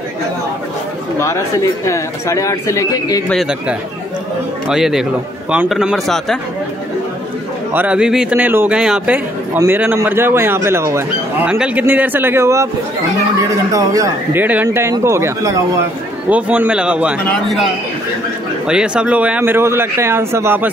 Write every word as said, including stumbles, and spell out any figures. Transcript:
बारह से ले साढ़े आठ से लेके एक बजे तक का है। और ये देख लो काउंटर नंबर सात है और अभी भी इतने लोग हैं यहाँ पे। और मेरा नंबर जो है वो यहाँ पे लगा हुआ है। अंकल कितनी देर से लगे हुए आप? डेढ़ घंटा हो गया। डेढ़ घंटा इनको हो गया लगा हुआ है, वो फ़ोन में लगा हुआ है बना नहीं रहा। और ये सब लोग हैं, मेरे को तो लगता है यहाँ से सब वापस।